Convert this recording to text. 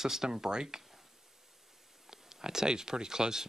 System break? I'd say he's pretty close to